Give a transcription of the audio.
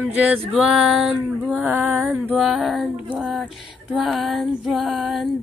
Just blind, blind, blind, blind, blind, blind.